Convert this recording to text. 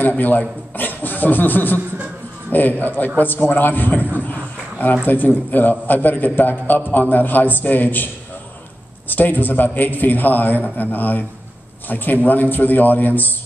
At me like, hey, like, what's going on here? And I'm thinking, you know, I better get back up on that high stage. The stage was about 8 feet high, and I came running through the audience.